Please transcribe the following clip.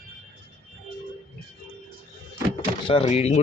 Sir reading.